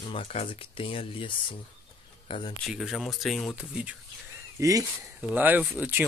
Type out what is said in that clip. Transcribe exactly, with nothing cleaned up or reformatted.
Numa casa que tem ali assim. Casa antiga, eu já mostrei em outro vídeo. E lá eu, eu tinha